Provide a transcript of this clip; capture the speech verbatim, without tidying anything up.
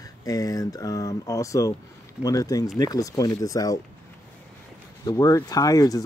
And um, also, one of the things Nicholas pointed this out, the word tires is